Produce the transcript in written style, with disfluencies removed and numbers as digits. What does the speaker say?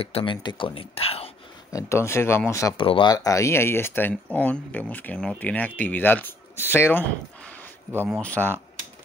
Perfectamente conectado. Entonces vamos a probar ahí, ahí está en on. Vemos que no tiene actividad, cero. Vamos a